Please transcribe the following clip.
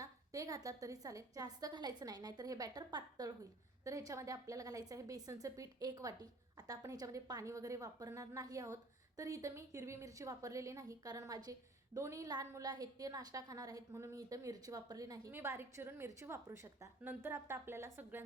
ते घातलात तरी चालेल, जास्त घालायचं नाही, नाहीतर हे बॅटर पातळ होईल. तर ह्याच्यामध्ये आपल्याला घालायचं आहे बेसनचं पीठ 1 वाटी. आता आपण ह्याच्यामध्ये पाणी वगैरे वापरणार नाही आहोत. तर इथं मी हिरवी मिरची वापरलेली नाही, कारण माझे दोन्ही लहान मुलं आहेत, ते नाश्ता खाणार आहेत, म्हणून मी इथं मिरची वापरली नाही. मी बारीक चिरून मिरची वापरू शकता. नंतर आता आपल्याला सगळ्यांचं